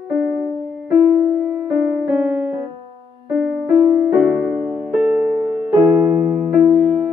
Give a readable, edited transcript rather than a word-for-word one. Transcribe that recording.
(no speech)